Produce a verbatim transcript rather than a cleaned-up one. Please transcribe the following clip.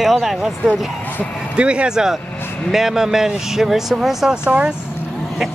Hold on, let's do it. Dewey has a Mama Man Shiversaurus.